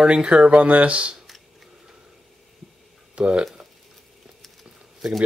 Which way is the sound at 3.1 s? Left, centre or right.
Right.